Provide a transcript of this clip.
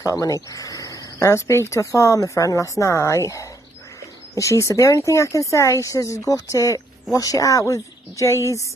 A lot of money. And I was speaking to a farmer friend last night, and she said the only thing I can say, she says, is gut it, wash it out with Jeyes